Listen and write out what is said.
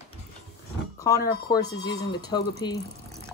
Connor, of course, is using the Togepi.